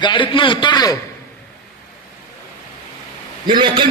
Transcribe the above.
गाडीतनं उतरलो मी. लोकांची.